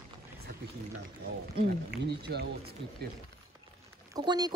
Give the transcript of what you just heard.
作品なんかを、なんかミニチュアを作ってる。ここに。